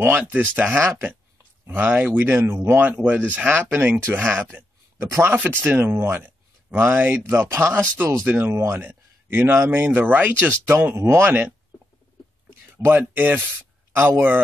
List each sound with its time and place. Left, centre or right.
0.0 s speech: right
5.0 s speech: right
5.6 s speech: right
8.3 s speech: right
12.7 s speech: right